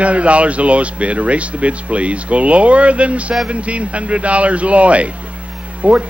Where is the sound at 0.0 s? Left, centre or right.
Right.